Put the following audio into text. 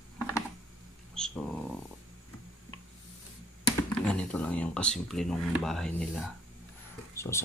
So, ganito lang yung kasimple nung bahay nila. So,